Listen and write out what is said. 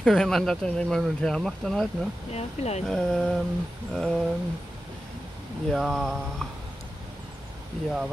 Wenn man das dann immer hin und her macht, dann halt, ne? Ja, vielleicht. Ja. Ja.